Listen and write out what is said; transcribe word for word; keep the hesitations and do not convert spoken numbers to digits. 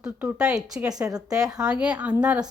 ತುತ್ತು ಊಟ ಹೆಚ್ಚಿಗೆ ಸೇರುತ್ತೆ. ಹಾಗೆ ಅನ್ನ ರಸ.